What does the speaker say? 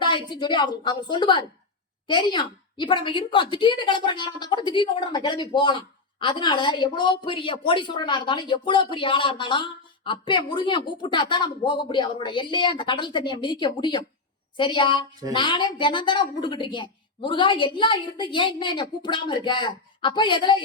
ஆயிடுச்சுன்னு சொல்லி அவர் சொல்லுவாரு, தெரியும். இப்ப நம்ம இருக்கோம், திடீர்னு கிளம்புற நேரம் வந்தா கூட திடீர்னு கூட நம்ம கிளம்பி போகலாம். அதனால எவ்வளவு பெரிய கோடீஸ்வரனா இருந்தாலும் எவ்வளவு பெரிய ஆளா இருந்தாலும் அப்பே முருகன் கூப்பிட்டா தான் நம்ம போக முடியும். அவரோட எல்லையை அந்த கடல் தண்ணியை மிதிக்க முடியும். சரியா? நானே தினம் தினம் கூப்பிட்டுக்கிட்டு இருக்கேன், முருகா எல்லாம் இருந்து ஏன் இன்னும் என்னை கூப்பிடாம இருக்க? அப்ப எதுல?